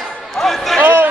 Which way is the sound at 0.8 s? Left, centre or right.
Right.